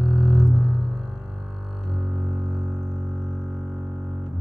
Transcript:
(no speech)